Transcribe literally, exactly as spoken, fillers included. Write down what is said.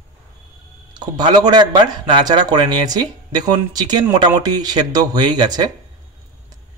খুব ভালো করে একবার নাড়াচাড়া করে নিয়েছি। দেখুন, চিকেন মোটামুটি সেদ্ধ হয়েই গেছে।